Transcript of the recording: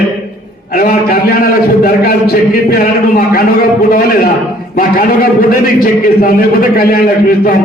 అరే మా కళ్యాణ లక్ష్మి దరఖాస్తు చెక్ ఇప్పించాలంటే నువ్వు మా కండువ కప్పుకుంటావా లేదా? మా కండువ కప్పుకుంటే నీకు చెక్ ఇస్తాం, లేకపోతే కళ్యాణ లక్ష్మి ఇస్తాం.